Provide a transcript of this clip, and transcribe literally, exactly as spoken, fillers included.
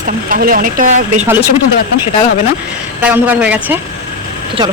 তাহলে অনেকটা বেশ ভালো ছবি তুলতে পারতাম, সেটা আর হবে না, প্রায় অন্ধকার হয়ে গেছে। তো চলো।